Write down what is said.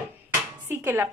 Sí que la